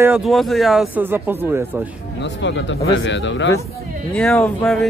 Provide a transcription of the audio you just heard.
Odłożę, ja sobie zapozuję coś. No spoko, to w mewie, dobra? Nie, w mewie.